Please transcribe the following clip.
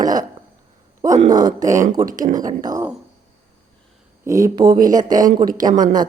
വന്ന് തേൻ കുടിക്കുന്ന കണ്ടോ? ഈ പൂവിലെ തേൻ കുടിക്കാൻ വന്ന.